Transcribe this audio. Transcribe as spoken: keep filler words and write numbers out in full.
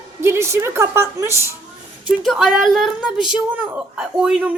Gelişimi kapatmış. Çünkü ayarlarında bir şey onu oynamış.